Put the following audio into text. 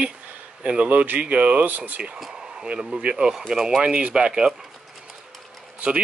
And the low G goes, let's see, I'm going to move you, oh, I'm going to wind these back up. So